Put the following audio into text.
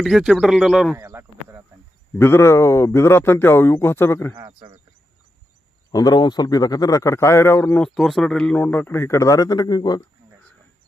ಇಟ್ಟಿಗೆ ಹಚ್ಚಿ ಬಿಟ್ರಲ್ಲ ಎಲ್ಲಾರು. ಎಲ್ಲಕ್ಕೂ ಬಿದ್ರತಂತಿ. ಬಿದ್ರ ಬಿದ್ರತ್ತಂತಿ ಅವು ಇವಕ್ಕೂ ಹಚ್ಚಬೇಕ್ರಿ. ಹಾಂ, ಹಚ್ಚಬೇಕ್ರಿ. ಅಂದ್ರೆ ಒಂದು ಸ್ವಲ್ಪ ಇದಾಕತ್ತೇನ್ರಿ. ಆ ಕಡೆ ಕಾಯಿ ಅವ್ರನ್ನ ತೋರ್ಸ ನೋಡ್ರಿ, ಇಲ್ಲಿ ನೋಡ್ರಿ, ಆ ಕಡೆ ಈ ಕಡೆ ದಾರಿ ಐತೇನ್ರಿ ಹಿಂಗೆ. ಹಂಗಾಗಿ.